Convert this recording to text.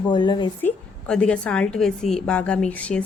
బౌల్లో వేసి కొద్దిగా సాల్ట్ వేసి బాగా మిక్స్ చేసి.